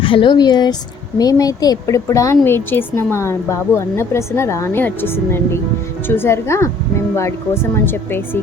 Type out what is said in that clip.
Hello viewers, మేమైతే ఎప్పుడెప్పుడా అని వెయిట్ చేసిన మా బాబు అన్నప్రసన రానే వచ్చేసిందండి. చూసారుగా, మేము వాడి కోసం అని చెప్పేసి.